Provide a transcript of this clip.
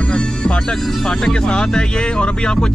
फाटक के साथ है ये। और अभी आपको।